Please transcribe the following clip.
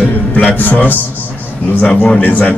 Plaque Force, nous avons les.